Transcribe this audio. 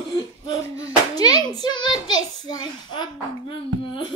Drink some of this then.